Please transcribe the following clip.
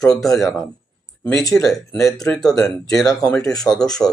শ্রদ্ধা জানান। মিছিলে নেতৃত্ব দেন জেলা কমিটির সদস্য।